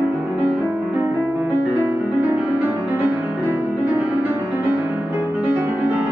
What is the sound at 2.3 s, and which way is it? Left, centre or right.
Music, right.